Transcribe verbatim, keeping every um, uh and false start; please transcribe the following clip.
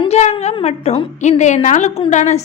பஞ்சாங்கம் மற்றும் இன்றைய நாளுக்குண்டான.